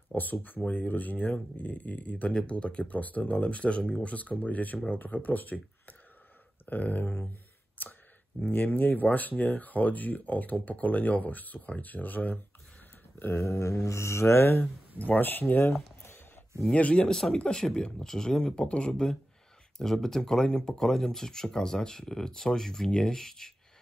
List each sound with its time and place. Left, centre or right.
0.1 s speech: left
6.6 s a sound: left
8.4 s speech: left
13.4 s mantra: left
14.5 s speech: left
16.9 s speech: centre